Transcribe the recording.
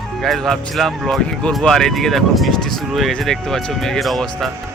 Guys ভাবছিলাম blogging করবো, আর এদিকে দেখো বৃষ্টি শুরু হয়ে গেছে, দেখতে পাচ্ছ মেঘের অবস্থা।